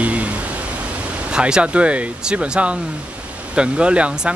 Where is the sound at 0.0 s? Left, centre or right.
Right.